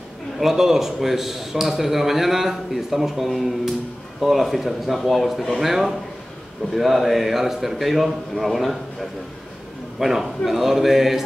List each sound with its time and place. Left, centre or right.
0.4 s a man's voice: centre
9.9 s speech: centre